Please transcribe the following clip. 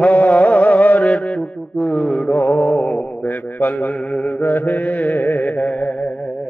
तुम्हारे टुकड़ों पे पल रहे हैं।